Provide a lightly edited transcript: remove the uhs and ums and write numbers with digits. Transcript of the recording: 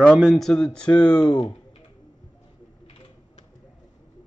Drummond to the 2.